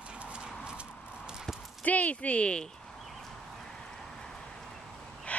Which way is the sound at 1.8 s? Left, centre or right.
Left.